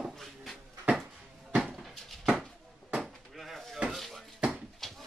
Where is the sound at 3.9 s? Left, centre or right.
Centre.